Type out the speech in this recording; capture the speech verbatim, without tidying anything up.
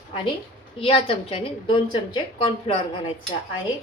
आणि या चमच्याने दोन चमचे कॉर्नफ्लॉवर घालायचं आहे.